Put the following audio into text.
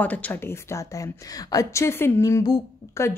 अच्छा टेस्ट आता है। अच्छे से नींबू का।